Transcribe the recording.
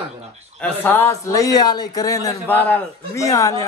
احساس لیے والے کریندن، بہرحال میانوالی۔